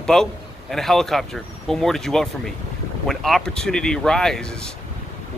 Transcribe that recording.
Boat and a helicopter. What more did you want from me? When opportunity rises,